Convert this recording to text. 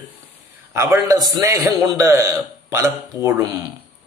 അവളുടെ സ്നേഹം കൊണ്ട് പലപ്പോഴും.